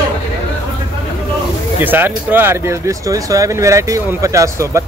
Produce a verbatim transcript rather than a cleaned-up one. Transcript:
किसान मित्रों, R B S बीस चौबीस सोयाबीन वेराइटी उनपचास सौ।